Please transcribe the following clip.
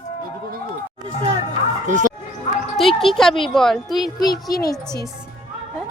তুই কি খাবি বল, তুই তুই কি নিচ্ছিস? হ্যাঁ?